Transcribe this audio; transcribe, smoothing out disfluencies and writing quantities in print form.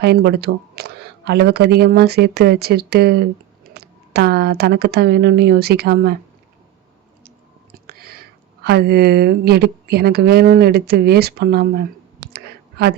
பயன்படுத்துவோம். அளவுக்கு அதிகமாக சேர்த்து வச்சுட்டு தனக்கு தான் வேணும்னு யோசிக்காமல், அது எனக்கு வேணும்னு எடுத்து வேஸ்ட் பண்ணாமல். அது.